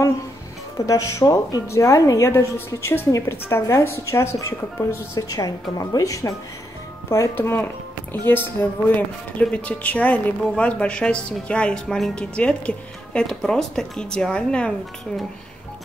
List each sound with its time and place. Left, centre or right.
0.7 s a woman's voice: left
5.1 s a woman's voice: left
7.1 s a woman's voice: left; by 14.7 s centre